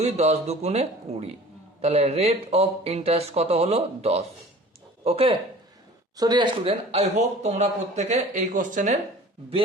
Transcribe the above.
10 দুগুণে 20। তাহলে rate of interest কত হলো? 10। Okay, so dear student, I hope তোমরা প্রত্যেকে এই কোশ্চেনের।